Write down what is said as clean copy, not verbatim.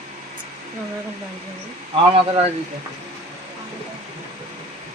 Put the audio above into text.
আমরা এখন বাড়ি যাবো। আমার মাথাটা দিতে।